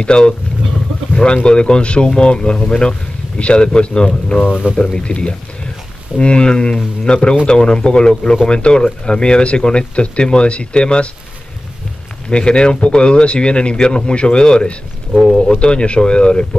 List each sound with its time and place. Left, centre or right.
0.0 s speech: left
4.3 s speech: left
4.7 s speech: left
12.3 s speech: left
15.3 s bird: centre
15.6 s speech: left